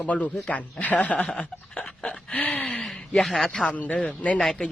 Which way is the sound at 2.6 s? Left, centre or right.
Left.